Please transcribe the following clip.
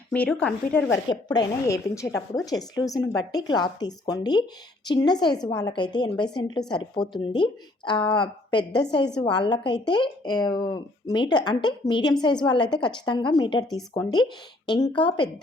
మీరు computer work ఎప్పుడైనా వేయించేటప్పుడు chest లూజ్ని బట్టి క్లాత్ తీసుకోండి. చిన్న సైజు వాళ్ళకైతే 80 సెంట్లు సరిపోతుంది. పెద్ద సైజు వాళ్ళకైతే మీటర్, అంటే మీడియం సైజు వాళ్ళైతే ఖచ్చితంగా మీటర్ తీసుకోండి. ఇంకా పెద్ద